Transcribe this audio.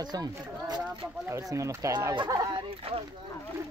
Son. A ver si no nos cae el agua.